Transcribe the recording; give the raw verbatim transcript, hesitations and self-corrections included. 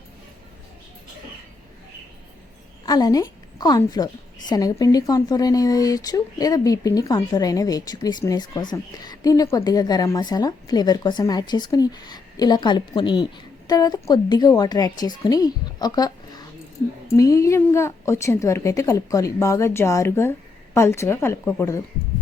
అలానే కార్న్ఫ్లోర్, శనగపిండి కార్న్ఫ్లోర్ అయినా వేయచ్చు, లేదా బీపిండి కార్న్ఫ్లోర్ అయినా వేయచ్చు క్రిస్పీనెస్ కోసం. దీనిలో కొద్దిగా గరం మసాలా ఫ్లేవర్ కోసం యాడ్ చేసుకుని ఇలా కలుపుకొని తర్వాత కొద్దిగా వాటర్ యాడ్ చేసుకుని ఒక మీడియంగా వచ్చేంత వరకు అయితే కలుపుకోవాలి. బాగా జారుగా పల్చగా కలుపుకోకూడదు.